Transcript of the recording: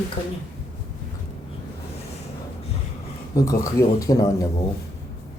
그러니까요. 그러니까 그게 어떻게 나왔냐고.